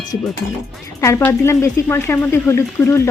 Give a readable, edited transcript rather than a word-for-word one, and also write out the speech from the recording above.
প্রথমে। তারপর দিলাম বেসিক মশলার মধ্যে হলুদ গুঁড়ো,